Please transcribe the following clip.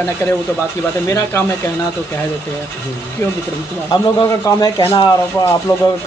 न करे वो तो बात की बात है, मेरा काम है कहना तो कह देते हैं। क्यों विक्रम कुमार? हम लोगों का काम है कहना और आप लोगों का।